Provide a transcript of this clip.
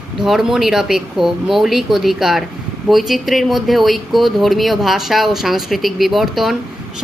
ধর্মনিরপেক্ষ, মৌলিক অধিকার, বৈচিত্র্যের মধ্যে ঐক্য, ধর্মীয় ভাষা ও সাংস্কৃতিক বিবর্তন।